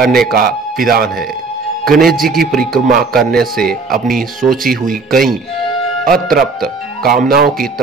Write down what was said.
करने का विधान है। गणेश जी की परिक्रमा करने से अपनी सोची हुई कई अतृप्त कामनाओं की।